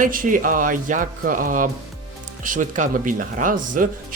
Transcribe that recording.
Речі, як швидка мобільна гра з.